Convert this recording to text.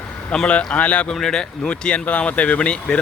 നമ്മൾ ആലാ വിപണിയുടെ 150-ാമത്തെ വിപണി.